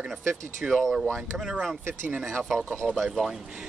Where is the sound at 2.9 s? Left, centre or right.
Centre.